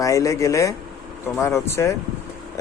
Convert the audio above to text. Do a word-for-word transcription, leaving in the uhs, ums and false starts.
নাইলে গেলে তোমার হচ্ছে।